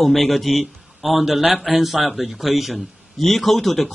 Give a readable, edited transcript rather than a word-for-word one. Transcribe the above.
Omega t on the left hand side of the equation equal to the